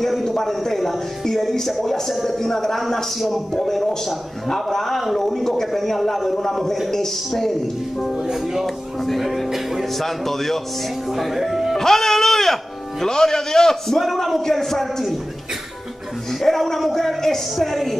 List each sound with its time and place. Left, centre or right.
0.2 s a man's voice: centre
3.5 s a man's voice: centre
8.2 s speech: centre
8.6 s a man's voice: centre
10.0 s a man's voice: centre
11.1 s speech: centre
11.7 s music: centre
13.0 s a man's voice: centre
16.3 s a man's voice: centre